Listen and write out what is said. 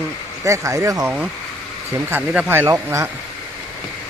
แก้ไขเรื่องของเข็มขัดนิรภัยล็อกนะฮะ